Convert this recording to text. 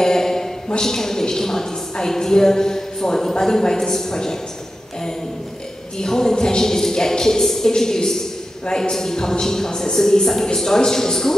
Marsha Cavendish came out with this idea for the Budding Writers Project, and the whole intention is to get kids introduced, right, to the publishing process. So they submit their stories to the school.